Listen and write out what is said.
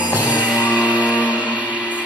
(no speech)